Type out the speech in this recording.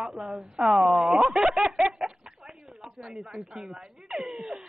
Love. Oh. Why do you laugh like that, Too cute.